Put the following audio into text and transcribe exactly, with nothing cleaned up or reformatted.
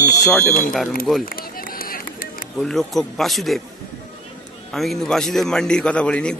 Shot এবং দারুণ গোল। গোলরক্ষক বাসুদেব, আমি কিন্তু বাসুদেব মান্ডির কথা বলিনি।